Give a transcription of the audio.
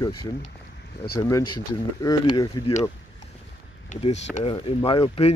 Discussion. As I mentioned in an earlier video, it is, in my opinion,